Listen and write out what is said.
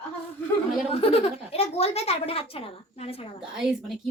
আমার জায়গাটা উঁচু নেই জায়গাটা। এটা গলবে, তারপরে হাত ছাড়াবা, নাহলে ছাড়াবা। গাইস, মানে কি।